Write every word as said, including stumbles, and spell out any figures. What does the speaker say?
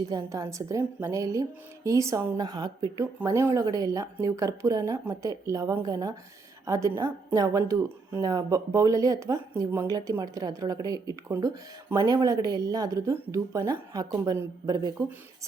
ಇದೆ ಅಂತ ಅನಿಸಿದ್ರೆ ಮನೆಯಲ್ಲಿ ಈ ಸಾಂಗ್ನ ಹಾಕಿಬಿಟ್ಟು ಮನೆ ಒಳಗಡೆ ಎಲ್ಲ ನೀವು ಕರ್ಪೂರನ ಮತ್ತು ಲವಂಗನ ಅದನ್ನು ಒಂದು ಬೌಲಲ್ಲಿ ಅಥವಾ ನೀವು ಮಂಗಳಾರತಿ ಮಾಡ್ತೀರ ಅದರೊಳಗಡೆ ಇಟ್ಕೊಂಡು ಮನೆ ಒಳಗಡೆ ಎಲ್ಲ ಅದ್ರದ್ದು ಧೂಪನ ಹಾಕ್ಕೊಂಬಂದು ಬರಬೇಕು.